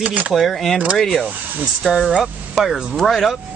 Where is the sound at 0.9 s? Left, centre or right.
Centre.